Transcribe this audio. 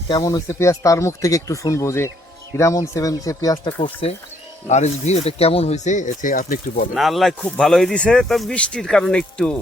কেমন হয়েছে পেঁয়াজ তার মুখ থেকে একটু শুনবো যে হীরামন 7 সে পেঁয়াজটা করছে RSV, এটা কেমন হয়েছে সে আপনি একটু বলেন। না, আল্লাহ খুব ভালোই দিছে, তো বৃষ্টির কারণে একটু।